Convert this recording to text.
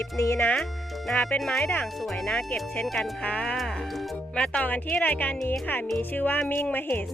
ลิปนี้นะคะ เป็นไม้ด่างสวยน่าเก็บเช่นกันค่ะ มาต่อกันที่รายการนี้ค่ะ มีชื่อว่ามิ่งมเห